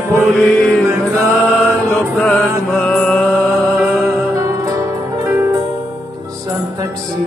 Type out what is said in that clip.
Πολύ μεγάλο πράγμα. Σαν ταξίδι.